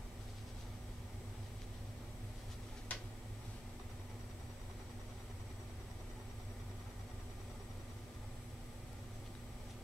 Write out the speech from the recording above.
(no speech)